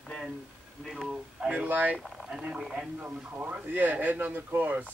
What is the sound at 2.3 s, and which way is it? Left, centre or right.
Speech, centre.